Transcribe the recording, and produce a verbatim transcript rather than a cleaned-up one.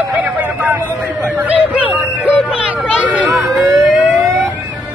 People, people are crazy.